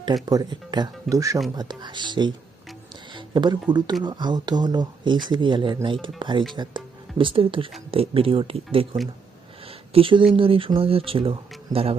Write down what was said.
একটার পর একটা দুঃসংবাদ আসছেই। এবার গুরুতর আহত হলো এই সিরিয়ালের নায়িকা পারিজাত। বিস্তারিত জানতে ভিডিওটি দেখুন। কিছুদিন ধরেই শোনা যাচ্ছিল ধারাবাহিক।